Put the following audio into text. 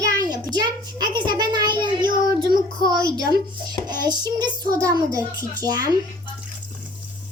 Ayran yapacağım. Arkadaşlar, ben ayran yoğurdumu koydum. Şimdi sodamı dökeceğim.